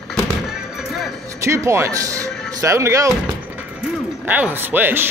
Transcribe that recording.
It's 2 points. 7 to go. That was a swish.